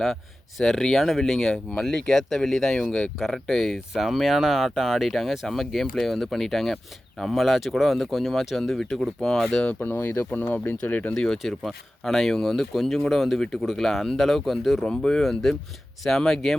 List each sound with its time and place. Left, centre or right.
0.6 s speech: centre
9.8 s speech: left
11.1 s speech: centre